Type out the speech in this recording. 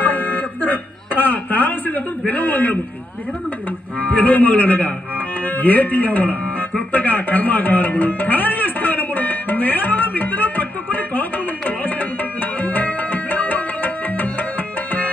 చెప్తారు. ఆ తారసిలతో బిలవమంగళమూర్తి. బిలవమంగళనగా ఏటి యవల క్రొత్తగా కర్మాగారములు కార్యస్థానములు మేడల మిత్రులు పట్టుకుని కాపులున్న వాసన.